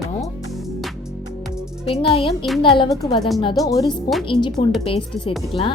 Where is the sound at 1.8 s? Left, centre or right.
Centre.